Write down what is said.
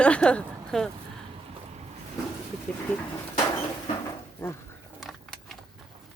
ไปเก็บพริก อ่ะ